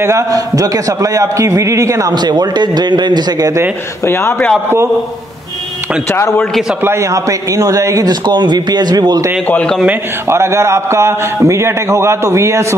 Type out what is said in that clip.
जो कि सप्लाई आपकी VDD के नाम से, voltage drain drain जिसे कहते हैं। तो यहाँ पे आपको 4 वोल्ट की सप्लाई यहाँ पे इन हो जाएगी, जिसको हम VPS भी बोलते हैं क्वालकॉम में। और अगर आपका मीडियाटेक होगा तो VS